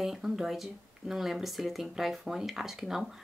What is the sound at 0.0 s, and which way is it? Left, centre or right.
A woman's voice, centre.